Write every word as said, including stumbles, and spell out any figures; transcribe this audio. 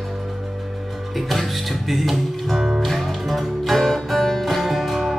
It used to be.